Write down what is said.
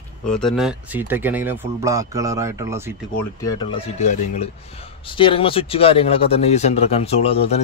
അതുപോലെ തന്നെ സീറ്റൊക്കെ ആണെങ്കിലും ഫുൾ ബ്ലാക്ക് കളറായിട്ടുള്ള സീറ്റ്, ക്വാളിറ്റി ആയിട്ടുള്ള സീറ്റ് കാര്യങ്ങൾ, സ്റ്റിയറിംഗ് സ്വിച്ച് കാര്യങ്ങളൊക്കെ തന്നെ ഈ സെൻട്രൽ കൺസോൾ. അതുപോലെ തന്നെ.